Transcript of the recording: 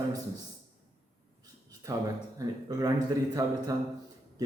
Misiniz? Hitap et. Hani öğrencilere hitap eden.